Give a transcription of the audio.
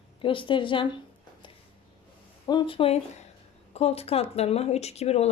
Göstereceğim. Unutmayın, koltuk altlarıma 3-2-1.